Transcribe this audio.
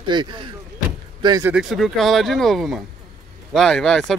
Tem, você tem que subir o carro lá de novo, mano. Vai, vai, sobe.